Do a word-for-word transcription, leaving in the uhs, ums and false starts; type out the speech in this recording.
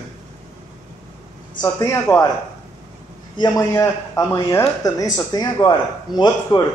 Só tem agora. E amanhã? Amanhã também só tem agora. Um outro coro.